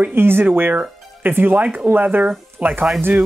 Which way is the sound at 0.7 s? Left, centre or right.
Right.